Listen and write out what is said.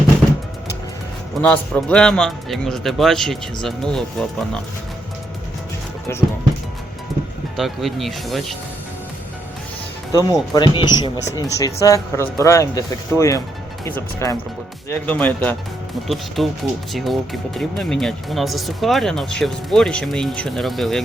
У нас проблема, як можете бачити, загнуло клапана. Покажу вам. Так видніше, бачите? Тому переміщуємось в інший цех, розбираємо, дефектуємо і запускаємо в роботу. Як думаєте, тут втулку в цій головці потрібно міняти? Вона засухарена, ще в зборі, ще ми її нічого не робили. Як